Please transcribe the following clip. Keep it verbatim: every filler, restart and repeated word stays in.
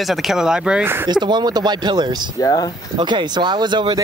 At the Keller Library? It's the one with the white pillars. Yeah. Okay, so I was over there.